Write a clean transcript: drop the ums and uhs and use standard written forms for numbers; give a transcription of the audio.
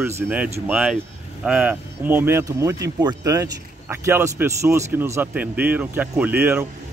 Né, de maio, um momento muito importante, aquelas pessoas que nos atenderam, que acolheram.